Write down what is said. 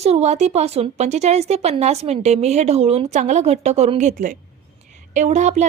सुरुवातीपासून 45 ते 50 मिनिटे मी हे ढवळून चांगलं घट्ट करून घेतलंय. एवढं आपल्याला.